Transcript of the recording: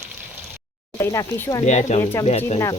દહીં નાખીશું અંદર, 2 ચમચી. 2 ચમચી.